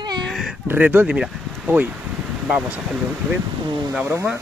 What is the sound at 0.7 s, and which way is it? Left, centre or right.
Speech, right.